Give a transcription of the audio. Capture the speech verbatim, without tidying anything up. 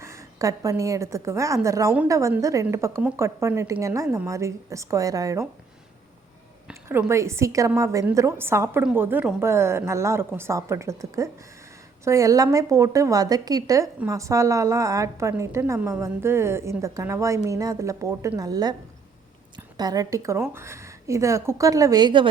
Cut பண்ணி எடுத்துக்குவேன். அந்த ரவுண்டை வந்து ரெண்டு பக்கமும் கட் பண்ணிட்டிங்கன்னா இந்த மாதிரி ஸ்கொயர் ஆகிடும். ரொம்ப சீக்கிரமாக வெந்துடும். சாப்பிடும்போது ரொம்ப நல்லாயிருக்கும் சாப்பிட்றதுக்கு. ஸோ எல்லாமே போட்டு வதக்கிட்டு மசாலாலாம் ஆட் பண்ணிவிட்டு நம்ம வந்து இந்த கணவாய் மீனை அதில் போட்டு நல்லா பரட்டிக்கிறோம். இதை குக்கரில் வேக.